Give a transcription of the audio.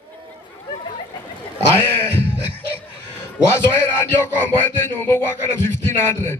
Aye. Wasoera ndio komboete nyomba gwakana 1500.